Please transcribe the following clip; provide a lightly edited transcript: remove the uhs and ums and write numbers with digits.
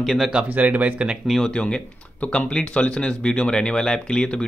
के अंदर काफ़ी सारे डिवाइस कनेक्ट नहीं होते होंगे, तो कंप्लीट सॉल्यूशन इस वीडियो में रहने वाला है आपके लिए। तो।